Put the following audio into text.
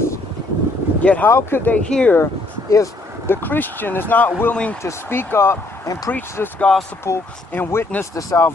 Yet how could they hear if the Christian is not willing to speak up and preach this gospel and witness the salvation?